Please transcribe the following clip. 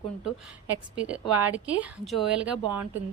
వాడికి జోయల్గా బాగుంటుంది.